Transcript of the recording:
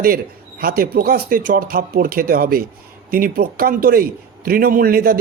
হাতে প্রকাশ্যে চড় থাপ্পড় খেতে হবে। তিনি প্রকান্তরেই তৃণমূল নেতাদের।